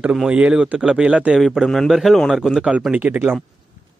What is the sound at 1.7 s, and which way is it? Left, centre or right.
A man's voice, centre.